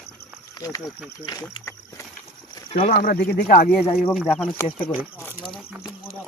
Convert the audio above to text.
চলো আমরা দেখে দেখে আগিয়ে যাই এবং দেখানোর চেষ্টা করি।